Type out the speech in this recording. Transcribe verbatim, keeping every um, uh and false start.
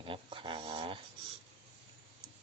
ครับขา